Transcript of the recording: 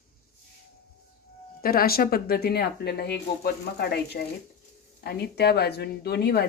तर अशा पद्धतीने आपल्याला हे गोपद्म काढायचे आहेत आणि त्या बाजूने दोन्ही बाजू.